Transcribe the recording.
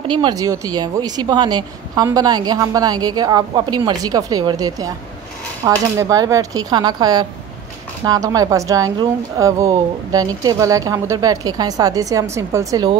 अपनी मर्ज़ी होती है, वो इसी बहाने हम बनाएंगे, हम बनाएंगे कि आप अपनी मर्ज़ी का फ्लेवर देते हैं। आज हमने बाहर बैठ के ही खाना खाया ना, तो हमारे पास ड्राइंग रूम वो डाइनिंग टेबल है कि हम उधर बैठ के खाएं। सादे से हम सिंपल से लोग।